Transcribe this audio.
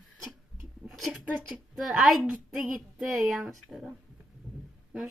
Çıktı çıktı. Ay gitti gitti. Yanlış dedim.